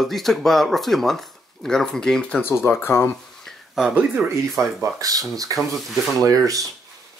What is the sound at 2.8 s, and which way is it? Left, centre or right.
Speech, left.